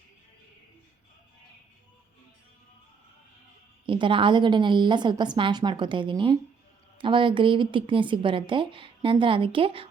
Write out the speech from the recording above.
ಈ ಥರ ಆಲೂಗಡ್ಡೆನೆಲ್ಲ ಸ್ವಲ್ಪ ಸ್ಮ್ಯಾಶ್ ಮಾಡ್ಕೊತಾ ಇದ್ದೀನಿ. ಆವಾಗ ಗ್ರೇವಿ ತಿಕ್ನೆಸ್ಸಿಗೆ ಬರುತ್ತೆ. ನಂತರ ಅದಕ್ಕೆ.